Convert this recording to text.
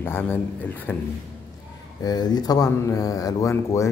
العمل الفني. دي طبعا ألوان جواش.